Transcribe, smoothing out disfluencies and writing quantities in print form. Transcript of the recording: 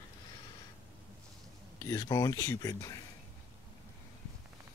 Gizmo and Cupid.